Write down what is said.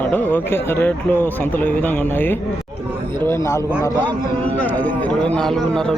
Okay, రేట్లు సంతలు ఈ విధంగా ఉన్నాయి. 24.5, అది 24.5.